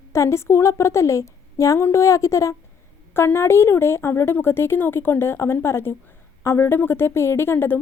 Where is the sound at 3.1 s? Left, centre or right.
Left.